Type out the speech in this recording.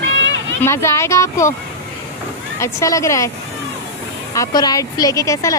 मज़ा आएगा आपको? अच्छा लग रहा है आपको राइड्स लेके? कैसा लग?